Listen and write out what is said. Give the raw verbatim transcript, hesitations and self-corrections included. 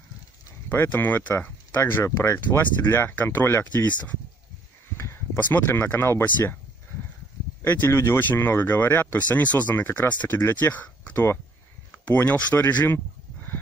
Поэтому это также проект власти для контроля активистов. Посмотрим на канал Басе. Эти люди очень много говорят, то есть они созданы как раз таки для тех, кто понял, что режим.